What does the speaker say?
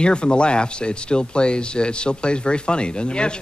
Hear from the laughs, it still plays very funny, doesn't it, Rich?